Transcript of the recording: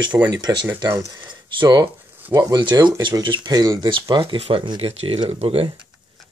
Just for when you're pressing it down. So what we'll do is we'll just peel this back, if I can get you a little bugger.